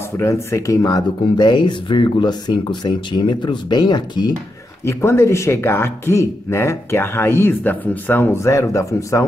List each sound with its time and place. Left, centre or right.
0.2 s speech: left
4.8 s speech: left